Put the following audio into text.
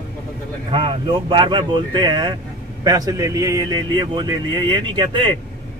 हाँ, लोग बार बार बोलते हैं पैसे ले लिए, ये ले लिए, वो ले लिए, ये नहीं कहते।